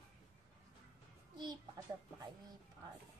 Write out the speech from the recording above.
依把就擺依把。